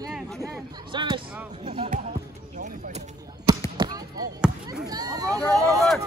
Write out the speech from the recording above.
Service.